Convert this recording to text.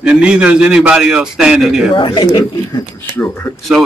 And neither is anybody else standing here. Sure. So